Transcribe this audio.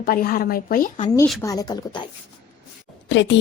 పరిహారం అయిపోయి అన్ని శుభాలే కలుగుతాయి. ప్రతి